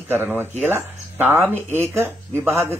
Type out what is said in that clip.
කරනවා කියලා. තාම ඒක විභාග.